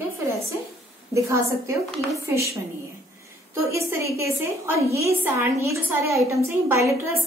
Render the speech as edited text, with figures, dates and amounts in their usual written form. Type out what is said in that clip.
फिर ऐसे दिखा सकते हो कि ये फिश बनी है। तो इस तरीके से, और ये सैंड, ये जो सारे आइटम्स हैं, ये बायलेटरल।